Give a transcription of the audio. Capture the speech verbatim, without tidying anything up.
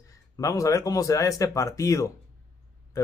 Vamos a ver cómo se da este partido.